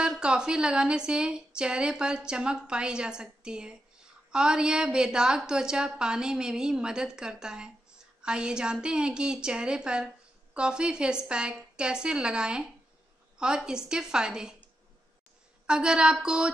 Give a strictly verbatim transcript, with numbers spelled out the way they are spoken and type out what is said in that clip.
पर कॉफ़ी लगाने से चेहरे पर चमक पाई जा सकती है और यह बेदाग त्वचा पाने में भी मदद करता है। आइए जानते हैं कि चेहरे पर coffee face pack कैसे लगाएं और इसके फ़ायदे। अगर आपको।